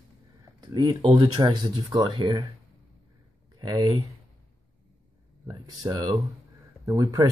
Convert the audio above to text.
Delete all the tracks that you've got here. Okay, like so. Then we press